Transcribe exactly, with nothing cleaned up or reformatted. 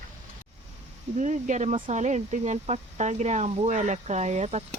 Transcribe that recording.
ഇത് ഗരം മസാല ഇട്ട് ഞാൻ പട്ട, ഗ്രാമ്പു, ഏലക്കായ, തക്കാളി.